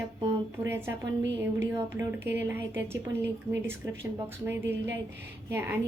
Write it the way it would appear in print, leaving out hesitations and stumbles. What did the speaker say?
पुऱ्याचा पण मी video upload केलेला आहे, त्याची पण लिंक मी डिस्क्रिप्शन बॉक्समध्ये दिलेली आहे. आणि.